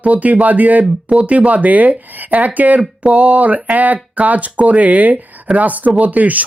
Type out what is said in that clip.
প্রতিবাদে একের পর এক কাজ করে রাষ্ট্রপতি।